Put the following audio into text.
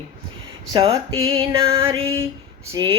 સતી નારી.